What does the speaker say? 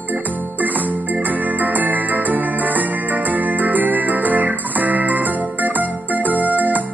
(no speech)